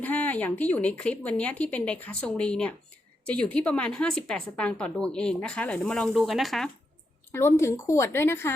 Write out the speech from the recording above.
5 อย่างที่อยู่ในคลิปวันนี้ที่เป็นไดคัตทรงรีเนี่ย จะอยู่ที่ประมาณ 58 สตางค์ต่อดวงเองนะคะเดี๋ยวมาลองดูกันนะคะ รวมถึงขวดด้วยนะคะ